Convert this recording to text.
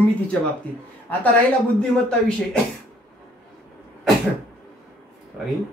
भूमितीच्या बाबतीत. आता राहिला बुद्धिमत्ता विषय, सॉरी.